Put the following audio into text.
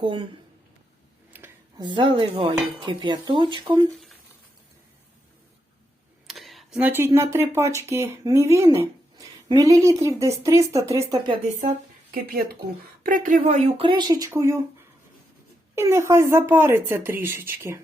Заливаю кип'яточком. Значить, на три пачки мівіни мілілітрів десь 300-350 кип'ятку. Прикриваю кришечкою і нехай запариться трішечки.